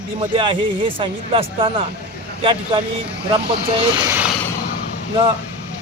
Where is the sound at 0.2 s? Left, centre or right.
Right.